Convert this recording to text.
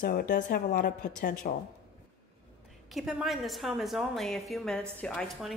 So it does have a lot of potential. Keep in mind, this home is only a few minutes to I-20.